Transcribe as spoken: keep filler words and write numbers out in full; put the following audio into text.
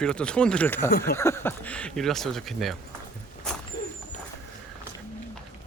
빌었던 소원들을 다 이루었으면 좋겠네요.